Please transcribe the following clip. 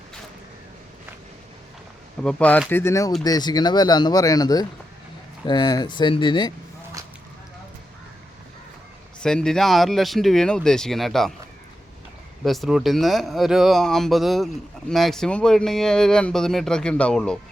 അപ്പോൾ പാർട്ടി ഇതിന് ഉദ്ദേശിക്കുന്ന വില എന്ന് പറയണത് സെൻറ്റിന് 6 ലക്ഷം രൂപയാണ് ഉദ്ദേശിക്കുന്നത് കേട്ടോ. ബസ് റൂട്ടിൽ നിന്ന് ഒരു 50 മാക്സിമം പോയിട്ടുണ്ടെങ്കിൽ ഒരു 80 മീറ്ററൊക്കെ ഉണ്ടാവുള്ളൂ.